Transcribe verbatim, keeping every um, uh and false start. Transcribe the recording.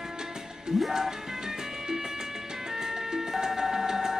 (no speech)